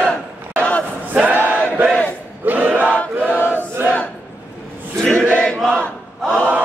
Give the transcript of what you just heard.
Serbest bırakılsın. Süleyman.